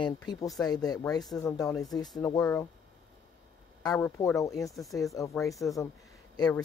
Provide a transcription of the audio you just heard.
People say that racism don't exist in the world. I report on instances of racism every